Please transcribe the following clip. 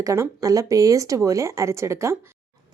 നല്ല പേസ്റ്റ് പോലെ അരച്ചെടുക്കാം.